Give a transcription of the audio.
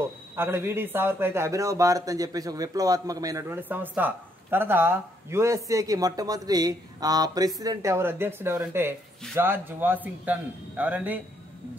అక్కడ విడి సావర్కర్ అయితే అభినవ భారత్ అని చెప్పేసి ఒక విప్లవాత్మకమైనటువంటి సంస్థ. తర్వాత యుఎస్ఏకి మొట్టమొదటి ప్రెసిడెంట్ ఎవరు, అధ్యక్షుడు ఎవరంటే జార్జ్ వాషింగ్టన్. ఎవరండి?